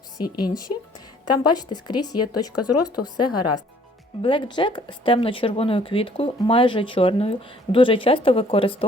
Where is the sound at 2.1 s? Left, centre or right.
Left.